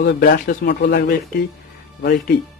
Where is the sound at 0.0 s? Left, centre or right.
Left.